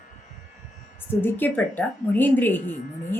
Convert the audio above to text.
സ്തുതിക്കപ്പെട്ട മുനീന്ദ്രേഹി.